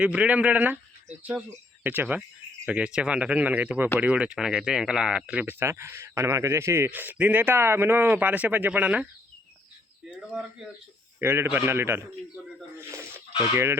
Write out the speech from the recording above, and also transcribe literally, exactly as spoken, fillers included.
ఈ బ్రీడ్ ఏం బ్రీడ్ అన్న? HF. HF. Okay, HF అంటే ఫ్రెండ్స్, మనకైతే పొ- పొడి కూడా వచ్చి మనకైతే ఇంకా అట్లా చూపిస్తా. అండ్ మనకు వచ్చేసి దీని అయితే మినిమం పాలసీ పది చెప్పండి అన్న. ఏడు వరకు వేయచ్చు. ఏడు ఏడు పద్నాలుగు లీటర్లు. ఇంకో లీటర్. ఓకే, ఏడు.